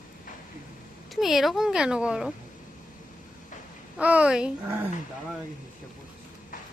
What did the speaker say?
তুমি এরকম কেন করো? ওই। দাঁড়া, আগে হিসাব করছি।